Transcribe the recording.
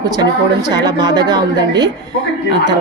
చనిపోవడం చాలా బాధగా ఉందండి.